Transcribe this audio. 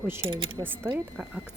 Очей відвести. Така акція.